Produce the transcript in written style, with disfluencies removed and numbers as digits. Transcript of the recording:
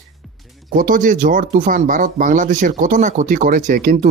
কত যে ঝড় তুফান ভারত বাংলাদেশের কত না ক্ষতি করেছে, কিন্তু।